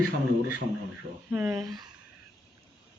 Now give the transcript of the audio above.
সামনে, ওটা সামনে সব। হ্যাঁ।